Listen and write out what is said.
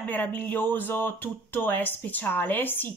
Meraviglioso, tutto è speciale, sì.